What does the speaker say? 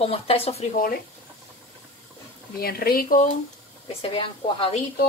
Cómo están esos frijoles. Bien ricos, que se vean cuajaditos.